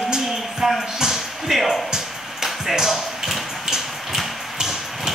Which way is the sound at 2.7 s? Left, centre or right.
Centre.